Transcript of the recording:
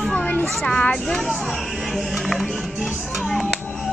Voor Willy.